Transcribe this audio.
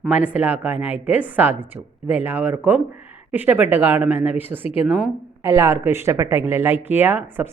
മനസ്സിലാക്കാനായിട്ട് സാധിച്ചു. ഇതെല്ലാവർക്കും ഇഷ്ടപ്പെട്ട് കാണുമെന്ന് വിശ്വസിക്കുന്നു. എല്ലാവർക്കും ഇഷ്ടപ്പെട്ടെങ്കിൽ ലൈക്ക് ചെയ്യുക.